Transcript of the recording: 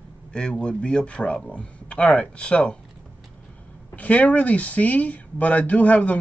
It would be a problem. All right, so can't really see, but I do have the